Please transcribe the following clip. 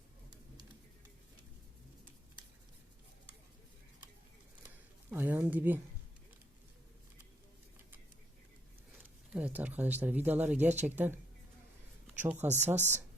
Ayağın dibi. Evet arkadaşlar, vidaları gerçekten çok hassas.